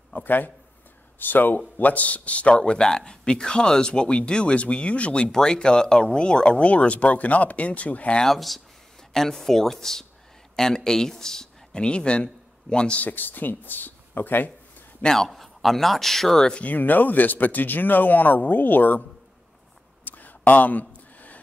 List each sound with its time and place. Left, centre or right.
0.1 s a man's voice: left
8.2 s speech: centre
13.0 s speech: left
15.0 s speech: centre
16.6 s speech: left
20.1 s a sound: left